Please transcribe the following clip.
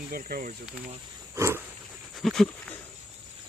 সুন্দর খাওয়া হয়েছে তোমার।